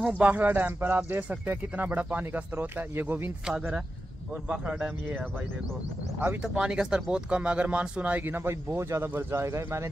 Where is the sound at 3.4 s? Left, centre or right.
Centre.